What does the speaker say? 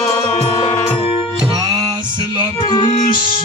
আস Lavkush.